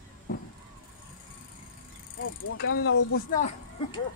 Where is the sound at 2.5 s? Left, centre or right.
Left.